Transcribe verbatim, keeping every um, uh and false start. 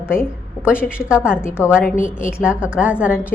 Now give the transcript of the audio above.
रुपये, उपशिक्षिका भारती पवार यांनी एक लाख अकरा हजारांची.